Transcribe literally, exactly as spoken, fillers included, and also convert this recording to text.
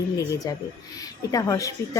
লেগে যাবে। এটা হসপিটাল।